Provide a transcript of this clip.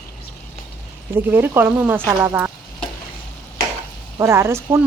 இதுக்கு வெறும் குழம்பு மசாலா தான். ஒரு அரை ஸ்பூன்.